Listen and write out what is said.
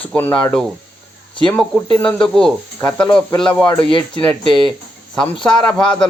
కున్నాడు. చీమ కుట్టినందుకు కథలో పిల్లవాడు ఏడ్చినట్టే సంసార బాధలు.